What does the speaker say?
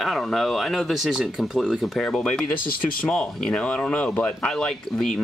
I don't know. I know this isn't completely comparable. Maybe this is too small, you know? I don't know, but I like the